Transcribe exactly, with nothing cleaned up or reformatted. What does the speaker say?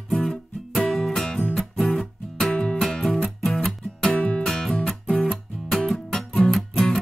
(no speech)